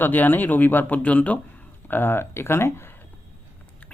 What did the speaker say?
দেওয়া নেই রবিবার পর্যন্ত এখানে।